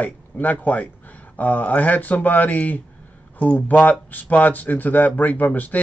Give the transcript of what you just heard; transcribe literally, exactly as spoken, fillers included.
Not quite. Uh, I had somebody who bought spots into that break by mistake.